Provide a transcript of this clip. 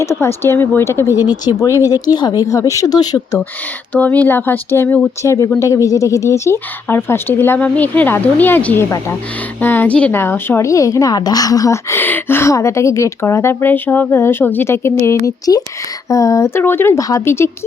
তো ফার্স্টে আমি বড়িটাকে ভেজে নিচ্ছি। বড়ি ভেজে কী হবে? হবে শুধু শুক্তো। তো আমি ফার্স্টে আমি উচ্ছে আর বেগুনটাকে ভেজে রেখে দিয়েছি। আর ফার্স্টে দিলাম আমি এখানে রাঁধুনি আর জিরে বাটা, জিরে না সরি, এখানে আদাটাকে গ্রেট করা। তারপরে সব সবজিটাকে নেড়ে নিচ্ছি। তো রোজ রোজ ভাবি যে কী।